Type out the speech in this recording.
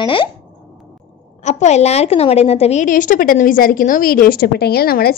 അപ്പോൾ എല്ലാവർക്കും നമ്മുടെ ഇന്നത്തെ വീഡിയോ ഇഷ്ടപ്പെട്ടെന്ന് വിചാരിക്കുന്നു. വീഡിയോ ഇഷ്ടപ്പെട്ടെങ്കിൽ നമ്മുടെ